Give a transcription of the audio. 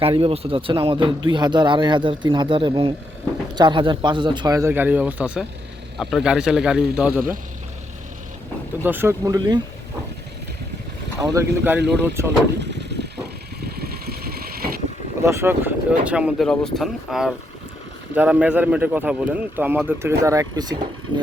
গাড়ি ব্যবস্থা যাচ্ছেন, আমাদের 2000, 2500, 3000 এবং 4000, 5000, 6000 গাড়ি ব্যবস্থা আছে। আপনার গাড়ি চাইলে গাড়ি দেওয়া যাবে। তো দর্শক মণ্ডলী, আমাদের কিন্তু গাড়ি লোড হচ্ছে অলরেডি। দর্শক, এ হচ্ছে আমাদের অবস্থান। আর যারা মেজারমেন্টের কথা বলেন, তো আমাদের থেকে যারা এক পিস।